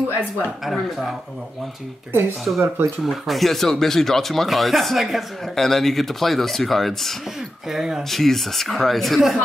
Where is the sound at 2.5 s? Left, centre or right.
Right.